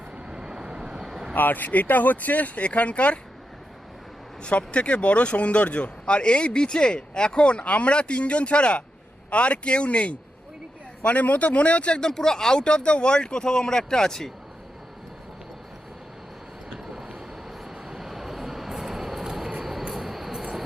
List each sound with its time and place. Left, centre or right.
0.2 s vehicle: centre
1.4 s speech: left
4.4 s speech: left
11.9 s speech: centre
17.7 s vehicle: centre
19.9 s train: centre